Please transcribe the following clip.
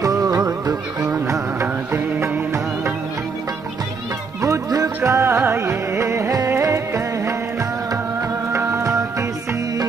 को दुख ना देना, बुद्ध का ये है कहना। किसी।